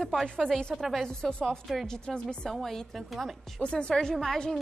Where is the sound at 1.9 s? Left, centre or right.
Centre.